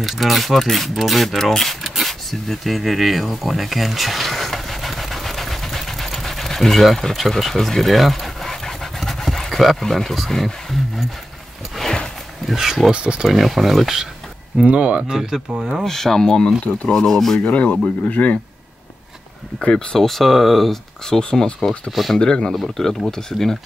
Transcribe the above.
Garantuotai blogai darau. Visi detaileriai lako nekenčia. Žiūrėk, ar čia kažkas gerėja. Kvepia bent jau skaniai. Iššluostęs tuoj nieko neliks čia. Nu, va, tai tipo, jau. Šiam momentui atrodo labai gerai, labai gražiai. Kaip sausumas koks, tipo ten drėgna dabar turėtų būt ta sėdynė.